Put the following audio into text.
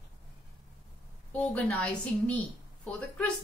Organizing me for the Christmas.